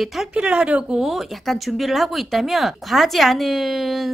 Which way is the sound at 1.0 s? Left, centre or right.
Centre.